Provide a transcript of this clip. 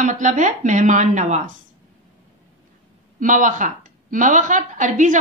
मतलब है मेहमान नवाज। मवाखात, मवाखात अरबी।